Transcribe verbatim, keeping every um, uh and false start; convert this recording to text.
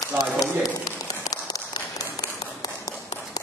賴寶瑩。